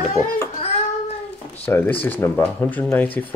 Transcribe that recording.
The book. So this is number 184.